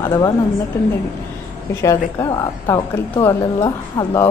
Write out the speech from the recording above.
അഥവാ നിന്നിട്ടുണ്ടെങ്കിൽ. പക്ഷെ അതൊക്കെ തവക്കൽത്തു അലല്ലാഹ്, അള്ളാഹു.